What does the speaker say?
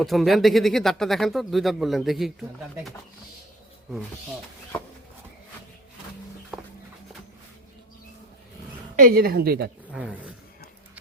প্রথম বিয়ান। দেখি দেখি দাঁতটা দেখান তো, দুই দাঁত বললেন, দেখি একটু। দাঁত দেখেন। হুম। এই যে দেখেন দুই দাঁত। হ্যাঁ।